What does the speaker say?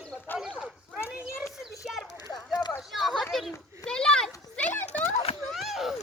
Buranın yarısı düşer burada. Yavaş. Ya hadi Zelal. Zelal daha hızlı.